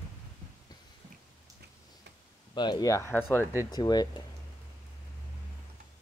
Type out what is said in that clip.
But yeah, that's what it did to it.